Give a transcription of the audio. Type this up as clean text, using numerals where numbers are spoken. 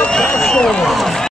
Castle.